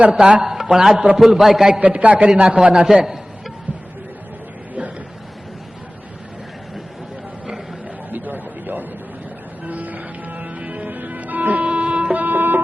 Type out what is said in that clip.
કરતા, પણ આજ પ્રફુલભાઈ કઈક કટકા કરી નાખવાના છે. બીજો.